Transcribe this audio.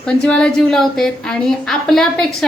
पण जीवाला जीव लावते आणि आपल्यापेक्षा.